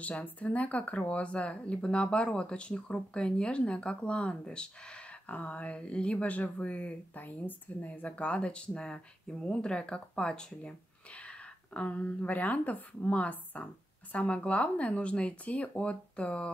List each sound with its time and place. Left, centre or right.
0.0 s speech: left